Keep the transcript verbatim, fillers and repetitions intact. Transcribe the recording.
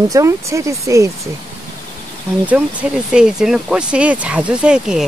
원종 체리 세이지. 원종 체리 세이지는 꽃이 자주색이에요.